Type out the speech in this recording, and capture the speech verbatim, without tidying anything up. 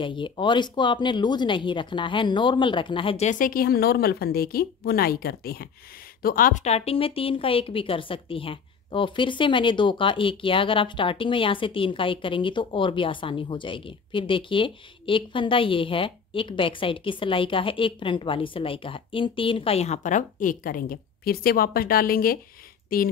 ये और इसको आपने लूज नहीं रखना है, नॉर्मल रखना है, जैसे कि हम नॉर्मल फंदे की बुनाई करते हैं। तो आप स्टार्टिंग में तीन का एक भी कर सकती हैं। तो फिर से मैंने दो का एक किया। अगर आप स्टार्टिंग में यहाँ से तीन का एक करेंगी तो और भी आसानी हो जाएगी। फिर देखिए एक फंदा ये है, एक बैक साइड की सिलाई का है, एक फ्रंट वाली सिलाई का है। इन तीन का यहाँ पर अब एक करेंगे, फिर से वापस डालेंगे तीन।